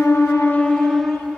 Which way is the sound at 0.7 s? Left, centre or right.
Centre.